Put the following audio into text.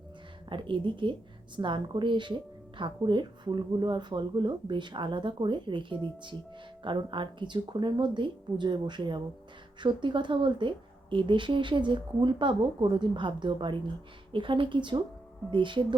আর এদিকে স্নান করে এসে ঠাকুরের ফুলগুলো আর ফলগুলো বেশ আলাদা করে রেখে দিচ্ছি, কারণ আর কিছুক্ষণের মধ্যেই পুজোয় বসে যাব। সত্যি কথা বলতে এদেশে এসে যে কুল পাবো কোনোদিন ভাবতেও পারিনি। এখানে কিছু দেশের।